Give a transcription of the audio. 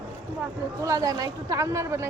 বাপরে, তোলা যায় না, একটু টান মারবে না।